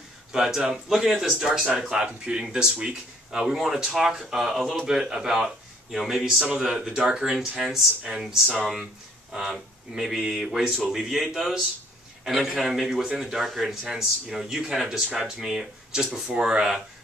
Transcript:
But looking at this dark side of cloud computing this week, we want to talk a little bit about, maybe some of the darker intents and some maybe ways to alleviate those. And then kind of maybe within the darker intents, you kind of described to me just before